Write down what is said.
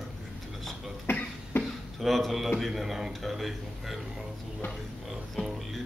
اهدنا الصراط صراط الذين أنعمت عليهم غير المغضوب عليهم ولا الضالين.